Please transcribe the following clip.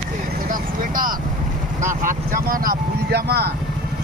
সেটা সোয়েটার না হাত জামা না ফুল জামা।